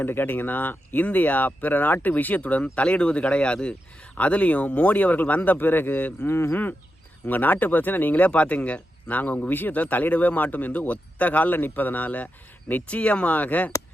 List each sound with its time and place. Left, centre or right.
0.0 s speech: left
6.2 s speech: left